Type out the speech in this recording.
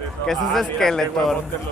¿Qué es ese Skeletor?